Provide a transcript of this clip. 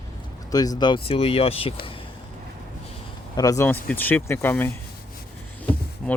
Хтось здав цілий ящик разом з підшипниками.